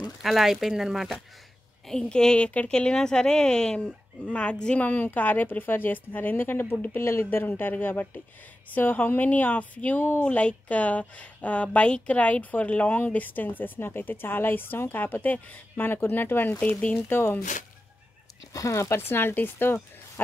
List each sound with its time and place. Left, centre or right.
0.2 s speech: centre
1.9 s a woman's voice: centre
4.8 s a woman's voice: left
16.1 s a woman's voice: left
18.5 s speech: left
18.9 s a woman's voice: left